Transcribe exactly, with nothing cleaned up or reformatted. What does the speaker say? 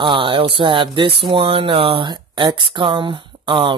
Uh, I also have this one, uh, X COM, uh,